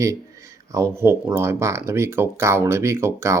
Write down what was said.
เอา600 บาทนะพี่เก่าๆเลยพี่เก่าๆ